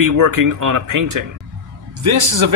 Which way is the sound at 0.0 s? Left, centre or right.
Right.